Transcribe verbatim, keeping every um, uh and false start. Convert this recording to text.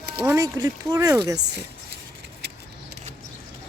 অনেকগুলি পড়েও গেছে।